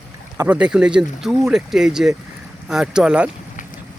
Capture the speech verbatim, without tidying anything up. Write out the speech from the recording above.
আপনারা দেখুন, এই যে দূর একটি এই যে ট্রলার।